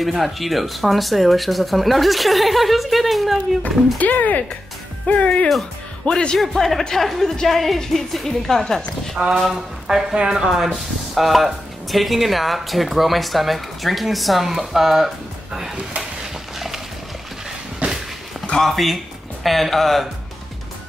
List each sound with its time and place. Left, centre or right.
0.0 s speech: centre
4.0 s a man's voice: left
6.3 s speech: centre
9.2 s speech: centre
16.5 s a sound: centre
17.8 s a sound: right
18.6 s speech: centre